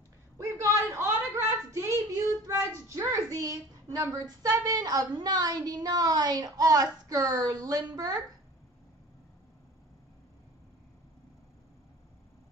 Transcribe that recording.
We've got an autographed debut threads jersey, numbered 7 of 99, Oscar Lindberg.